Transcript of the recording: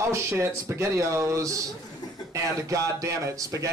Oh shit, SpaghettiOs, and God damn it, Spaghetti.